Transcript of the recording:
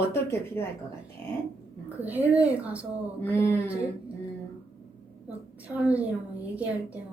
어떻게 필요할 것 같아? 그 해외에 가서 그 뭐지? 막 사람들이랑 막 얘기할 때.